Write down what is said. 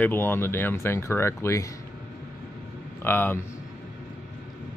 Label on the damn thing correctly.